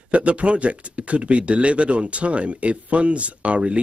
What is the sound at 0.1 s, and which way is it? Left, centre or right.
Speech, right.